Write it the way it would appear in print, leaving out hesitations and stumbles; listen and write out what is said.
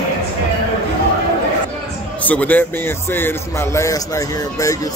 So with that being said, this is my last night here in Vegas.